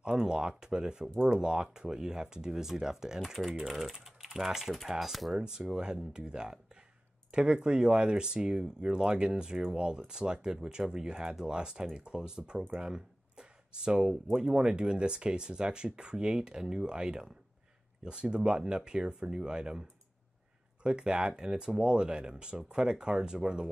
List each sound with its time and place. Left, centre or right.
0.2 s speech: right
4.8 s cutlery: centre
5.7 s speech: centre
20.8 s speech: right